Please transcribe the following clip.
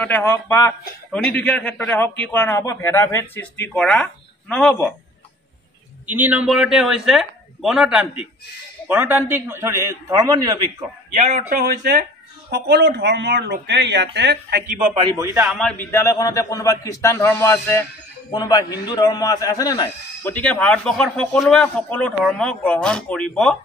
হওক বা ধনী দুখীয়াৰ ক্ষেত্ৰতে হওক, কি কৰা নহ'ব? ভেদাভেদ সৃষ্টি কৰা নহ'ব। 3 নম্বৰতে হৈছে গণতান্ত্ৰিক, গণতান্ত্ৰিক, চৰি, ধৰ্ম নিৰপেক্ষ। ইয়াৰ অৰ্থ হৈছে সকলো ধৰ্মৰ লোকে ইয়াতে থাকিব পাৰিব। এতিয়া আমাৰ বিদ্যালয়খনতে কোনোবা খ্ৰীষ্টান ধৰ্ম আছে, কোনোবা হিন্দু ধৰ্ম আছে, আছেনে নাই? গতিকে ভাৰতবৰ্ষৰ সকলোৱে সকলো ধৰ্ম গ্ৰহণ কৰিব।